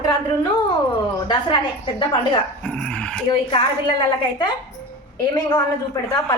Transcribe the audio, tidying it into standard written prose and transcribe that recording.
సంక్రాంతిను దసరానే పెద్ద పండుగ. ఇగో ఈ కార బిళ్ళలకైతే ఏమేం కావాలో చూపెడతా.